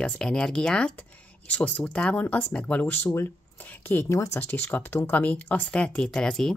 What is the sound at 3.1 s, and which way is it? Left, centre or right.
Speech, left.